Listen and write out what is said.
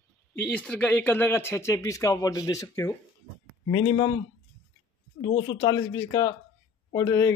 ये इस तरह का एक कलर का 6-6 पीस का आप ऑर्डर दे सकते हो। मिनिमम 240 पीस का ऑर्डर रहेगा।